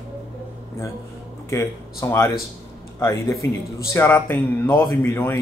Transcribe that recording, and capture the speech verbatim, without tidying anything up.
né? Porque são áreas aí definidas. O Ceará tem nove milhões.